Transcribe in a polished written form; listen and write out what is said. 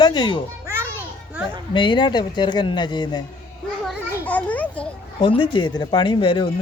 എല്ലാം ചെയ്യുവോ? മെയിനായിട്ട് ചെറുക്കൻ എന്നാ ചെയ്യുന്നേ? ഒന്നും ചെയ്യത്തില്ല. പണിയും വേലയും ഒന്നും.